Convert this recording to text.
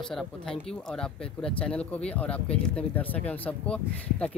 Sir आपको thank you, और आपके पूरा चैनल को भी और आपके जितने भी दर्शक हैं उन सबको, ताकि।